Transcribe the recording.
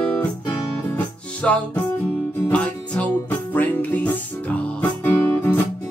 So I told the friendly star.